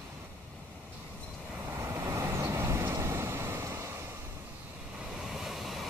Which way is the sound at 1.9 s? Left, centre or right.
Right.